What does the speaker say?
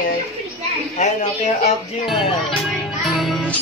Ayan o, care of Jewel.